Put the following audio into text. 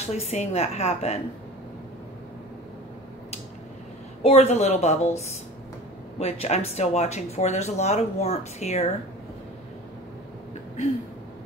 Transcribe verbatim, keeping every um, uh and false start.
Actually seeing that happen. Or the little bubbles, which I'm still watching for. There's a lot of warmth here.